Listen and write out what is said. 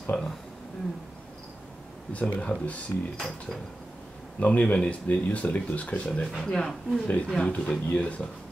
Part. It's not very hard to see, but normally when they use the leg to scratch like that, that is due to the ears.